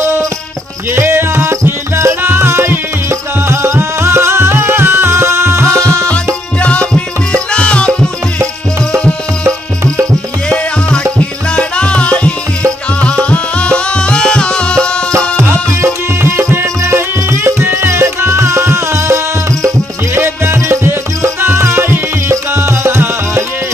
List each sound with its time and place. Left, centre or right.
0.9 s music: right
2.2 s music: right
5.8 s music: right
6.6 s music: centre
10.9 s music: centre
15.4 s music: right